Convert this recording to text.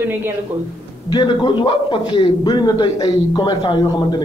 Gain de cause. Gain de cause, waaw, parce que bëri na tey ay commerçant yoo xamante ne.